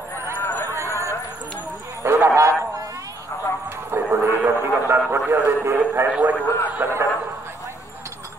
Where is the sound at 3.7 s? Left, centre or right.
Right.